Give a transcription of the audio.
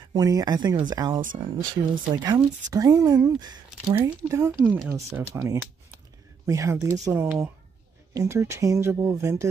When I think it was Allison, she was like, I'm screaming, right done. It was so funny. We have these little interchangeable vintage.